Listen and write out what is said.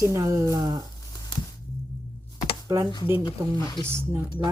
Medicinal plant din itong mais na.